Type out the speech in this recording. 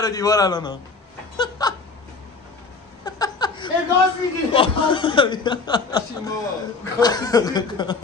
دیوار الان. گاز می‌گیره.